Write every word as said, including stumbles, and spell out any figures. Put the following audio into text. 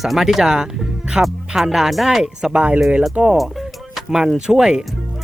สามารถที่จะขับผ่านด่านได้สบายเลย แล้วก็ มันช่วย